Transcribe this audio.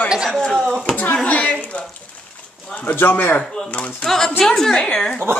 Guitar player. John Mayer. No one's Oh, a John Mayer.